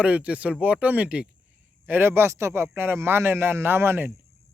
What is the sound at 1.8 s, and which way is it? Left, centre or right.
Speech, right.